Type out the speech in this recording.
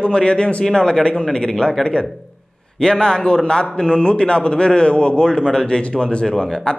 மரியாதையும் சீனாவில் கிடைக்கும்னு நினைக்கிறீங்களா? கிடைக்காது. ஏன்னா அங்கே ஒரு 140 பேர் கோல்டு மெடல் ஜெயிச்சுட்டு வந்து சேருவாங்க.